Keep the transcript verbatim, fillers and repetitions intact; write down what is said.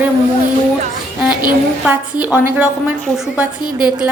ময়ূর, emu পাখি, অনেক রকমের পশু পাখি দেখলাম।